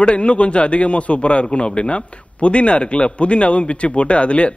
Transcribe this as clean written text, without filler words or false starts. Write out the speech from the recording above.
விட இன்னும் கொஞ்சம் அதிகமாக சூப்பராக இருக்கணும் அப்படின்னா புதினா இருக்குல்ல, புதினாவும் பிச்சு போட்டு அதுலேயே.